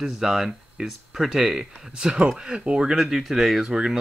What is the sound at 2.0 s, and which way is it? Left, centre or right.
Speech, centre.